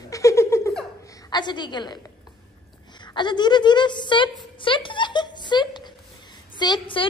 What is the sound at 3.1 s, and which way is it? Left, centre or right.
A woman's voice, centre.